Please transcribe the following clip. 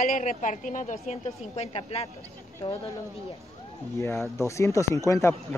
Les repartimos 250 platos todos los días. Ya, 250.